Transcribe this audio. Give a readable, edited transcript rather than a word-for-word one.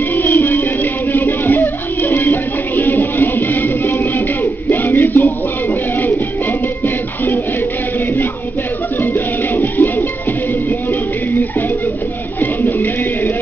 Crank that Soulja Boy? Crank that Soulja Boy? I'm bouncing on my dough. Why me too so down? I'ma pass to A-Rab and he gon' pass to the low. Low. Haters wanna be me, Soulja Boy. I'm the man.